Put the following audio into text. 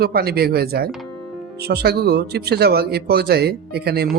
পানি বের হয়ে যায়। শসাগুলো চিপসে যাওয়ার এ পর্যায়ে এখানে।